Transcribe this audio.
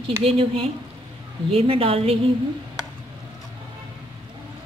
चीज़ें जो हैं ये मैं डाल रही हूँ।